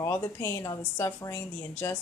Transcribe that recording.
All the pain, all the suffering, the injustice.